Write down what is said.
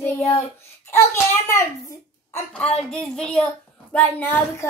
Video. Okay, I'm out of this video right now because.